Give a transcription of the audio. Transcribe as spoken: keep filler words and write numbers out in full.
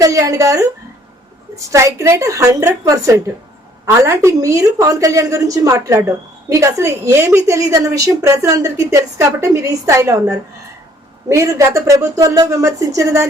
కళ్యాణ్ గారు strike rate hundred percent. అలాంటి మీరు పవన్ కళ్యాణ్ గురించి మాట్లాడడం మీకు అసలు ఏమీ తెలియదు అన్న విషయం ప్రజలందరికీ తెలుసు కాబట్టి మీరు ఈ స్థాయిలో ఉన్నారు. మీరు గత ప్రభుత్వంలో విమర్శించిన దానికి.